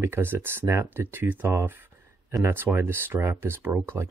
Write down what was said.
Because it snapped the tooth off, and that's why the strap is broke like